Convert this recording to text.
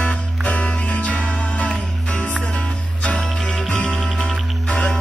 पल भी जाए फिसल जाके भी।